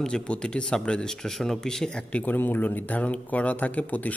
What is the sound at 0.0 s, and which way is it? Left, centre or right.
Speech, centre.